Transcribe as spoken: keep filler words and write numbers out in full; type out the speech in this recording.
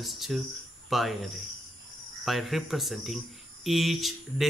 To binary by representing each.